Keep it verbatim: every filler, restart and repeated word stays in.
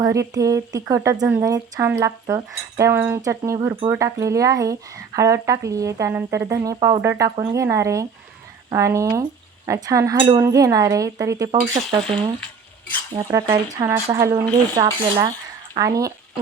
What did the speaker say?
भरीत हे तिखटच झणझणीत छान लागतं, त्यामुळे मी चटणी भरपूर टाकलेली आहे. हळद टाकली आहे, त्यानंतर धने पावडर टाकून घेणार आहे आणि छान हलवून घेणार आहे. तर इथे पाहू शकता तुम्ही, या प्रकारे छान असं हलवून घ्यायचं आपल्याला. आणि.